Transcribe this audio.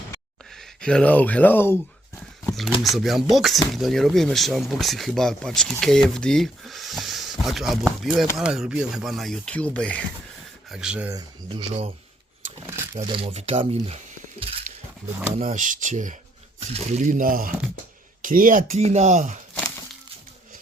Hello, hello. Zrobimy sobie unboxing. No nie robiłem jeszcze unboxing chyba paczki KFD. Albo robiłem, ale robiłem chyba na YouTube. Także dużo, wiadomo, witamin B12, cytrulina, kreatyna.